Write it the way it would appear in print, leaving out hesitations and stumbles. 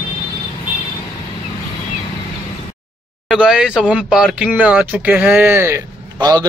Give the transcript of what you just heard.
Guys अब हम parking में आ चुके हैं आगरा।